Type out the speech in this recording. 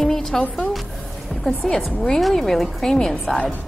Creamy tofu. You can see it's really, really creamy inside.